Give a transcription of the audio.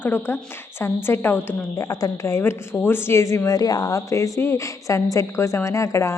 అక్కడ ఒక సన్సెట్ అవుతుండే. అతను డ్రైవర్కి ఫోర్స్ చేసి మరీ ఆపేసి సన్సెట్ కోసమని అక్కడ.